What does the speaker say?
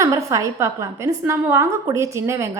Number 5 பார்க்கலாம் friends. நம்ம வாங்கக்கூடிய சின்ன வெங்காயம்.